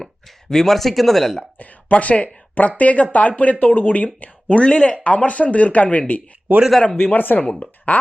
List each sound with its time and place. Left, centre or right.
0.0 s speech: centre
1.5 s speech: left
5.0 s speech: left
6.9 s speech: left
7.9 s speech: left